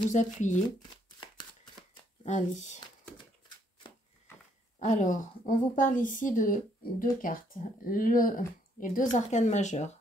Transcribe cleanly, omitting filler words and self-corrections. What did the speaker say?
Vous appuyez. Allez. Alors, on vous parle ici de deux cartes, les deux arcanes majeurs.